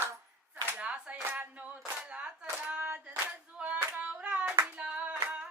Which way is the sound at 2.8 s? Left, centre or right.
Right.